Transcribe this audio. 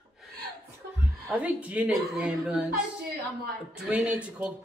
I think you need the ambulance. I do, I might. Do we need to call the